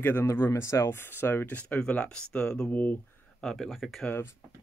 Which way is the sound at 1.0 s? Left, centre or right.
Left.